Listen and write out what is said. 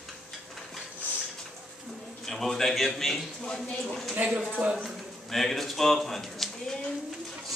And what would that give me? Negative 1200. Negative 1200.